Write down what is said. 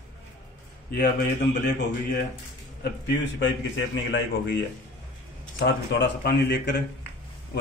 ये अब एकदम ब्लैक हो गई है, अब पीवीसी पाइप के चेपने के लायक हो गई है। साथ में थोड़ा सा पानी लेकर।